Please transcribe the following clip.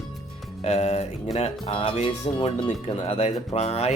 ഇങ്ങനെ ആവേശം കൊണ്ട് നിൽക്കുന്ന, അതായത് പ്രായം.